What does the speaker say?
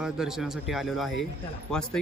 दर्शनासाठी आलेलो आहे. वास्तविक.